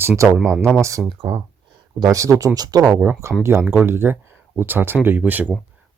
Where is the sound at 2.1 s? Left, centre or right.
Right.